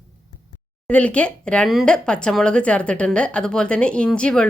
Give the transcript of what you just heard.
ഇതിലേക്ക് 2 പച്ചമുളക് ചേർത്തിട്ടുണ്ട്. അതുപോലെ തന്നെ ഇഞ്ചി.